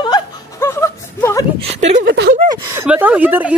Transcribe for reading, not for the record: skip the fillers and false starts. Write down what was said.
तेरे को बताऊं मैं, बताऊं इधर।